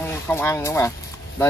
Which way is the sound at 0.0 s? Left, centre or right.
Centre.